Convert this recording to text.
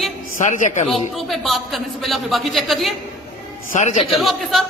सारे चेक कर लीजिए। डॉक्टरों पे बात करने से पहले आपने बाकी चेक कर लिए? सारे चेक कर। चलो आपके साथ।